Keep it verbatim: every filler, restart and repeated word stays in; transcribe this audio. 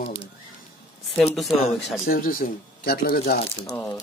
হবে। Same to same হবে sari. Same to same, ক্যাটালগে যা আছে। ও।